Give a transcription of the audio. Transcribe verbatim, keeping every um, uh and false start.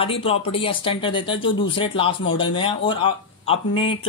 Property extend कर देता है जो दूसरे क्लास मॉडल में है और अपने।